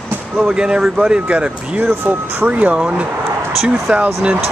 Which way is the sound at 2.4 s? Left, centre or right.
Right.